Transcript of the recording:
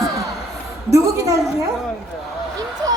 누구 기다리세요?